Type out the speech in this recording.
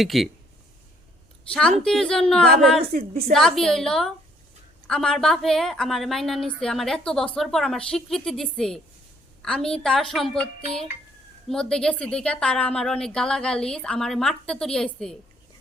কি? শান্তির জন্য আমার বাপের উচিত বিচার চাই। দাবি হইল, আমার বাপে আমার মাইনা নিছে, আমার এত বছর পর আমার স্বীকৃতি দিছে। আমি তার সম্পত্তির মধ্যে গেছি দেখে তারা আমার অনেক গালাগালি, আমার মারতে তরিয়াইছে।